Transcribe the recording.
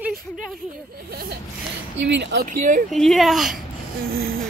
From down here. You mean up here? Yeah.